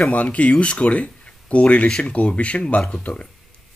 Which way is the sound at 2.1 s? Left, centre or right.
Left.